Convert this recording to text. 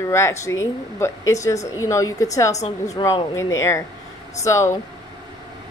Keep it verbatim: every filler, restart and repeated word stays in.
Actually, but it's just, you know, you could tell something's wrong in the air. So.